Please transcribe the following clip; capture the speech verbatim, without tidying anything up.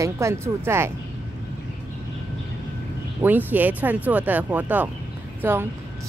贯注在文学创作的活动中。